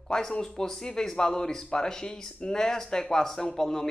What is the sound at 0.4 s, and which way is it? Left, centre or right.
Speech, centre.